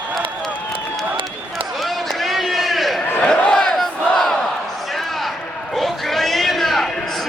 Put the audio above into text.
Слава Україні! Героям слава! Вся Україна!